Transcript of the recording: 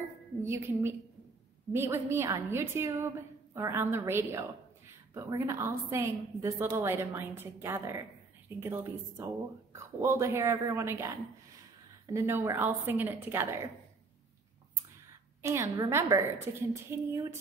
You can meet with me on YouTube or on the radio. But we're gonna all sing This Little Light of Mine together. I think it'll be so cool to hear everyone again and to know we're all singing it together. And remember to continue